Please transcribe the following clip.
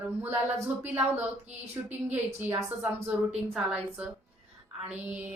मुलाला झोपी लावलं की शूटिंग घ्यायची, असंच आमचं रुटीन चालायचं. आणि